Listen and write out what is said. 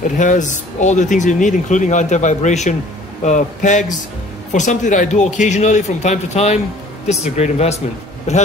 It has all the things you need, including anti-vibration pegs. For something that I do occasionally from time to time, this is a great investment. It has